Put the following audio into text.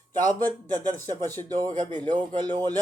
താവത് ദദർശ പശുദോഹ വിലോകലോല.